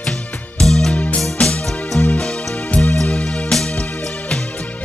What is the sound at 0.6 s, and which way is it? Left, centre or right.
Music, centre.